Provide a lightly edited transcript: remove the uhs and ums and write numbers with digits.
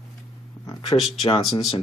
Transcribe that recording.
Chris Johnson.